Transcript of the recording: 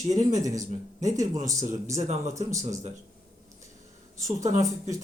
Yenilmediniz mi? Nedir bunun sırrı? Bize de anlatır mısınız der. Sultan hafif bir